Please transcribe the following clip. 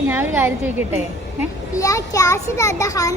ഞാൻ ഒരു കാര്യം ചോദിക്കട്ടെ? Yeah, cash.